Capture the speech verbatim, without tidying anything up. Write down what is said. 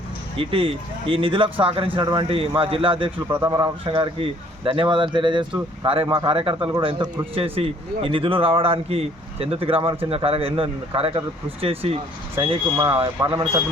ఇటు ఈ నిధులకు సహకరించినటువంటి మా జిల్లా అధ్యక్షులు ప్రతాప రామకృష్ణ గారికి ధన్యవాదాలు తెలియజేస్తూ, కార్య మా కార్యకర్తలు కూడా ఎంతో కృషి చేసి ఈ నిధులు రావడానికి చందుర్తి గ్రామానికి చెందిన కార్య ఎన్నో కార్యకర్తలు కృషి చేసి సంజయ్ కు- మా పార్లమెంట్ సభ్యులు.